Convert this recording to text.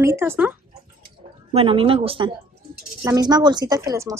Bonitas, ¿no? Bueno, a mí me gustan. La misma bolsita que les mostré.